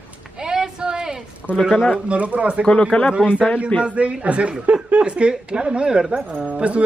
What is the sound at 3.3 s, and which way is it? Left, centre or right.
Speech, left.